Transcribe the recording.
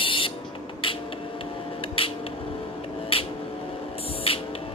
(no speech)